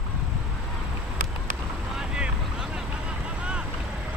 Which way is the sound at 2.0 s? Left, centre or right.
Centre.